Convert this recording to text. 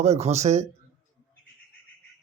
ঘষে।